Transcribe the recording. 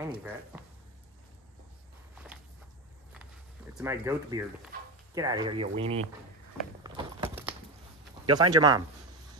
Tiny bit. It's my goat beard. Get out of here, you weenie. You'll find your mom.